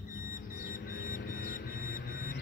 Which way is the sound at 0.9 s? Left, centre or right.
Left.